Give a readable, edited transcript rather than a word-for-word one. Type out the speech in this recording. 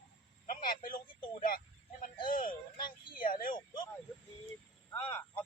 น้ำหนักไปลงที่ตูดอ่ะให้มันนั่งขี้อ่ะเร็วปึ๊บปึ๊บดีเอา